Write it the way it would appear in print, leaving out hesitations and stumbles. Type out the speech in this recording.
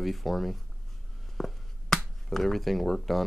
Heavy for me, but everything worked on